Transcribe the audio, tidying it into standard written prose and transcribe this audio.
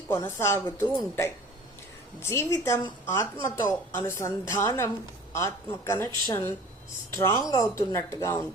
కొనసాగుతూ ఉంటాయి. జీవితం ఆత్మతో అనుసంధానం, ఆత్మ కనెక్షన్ స్ట్రాంగ్ అవుతున్నట్టుగా ఉంటుంది.